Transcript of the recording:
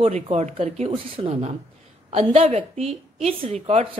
Record करके उसे सुनाना। अंधा व्यक्ति इस रिकॉर्ड।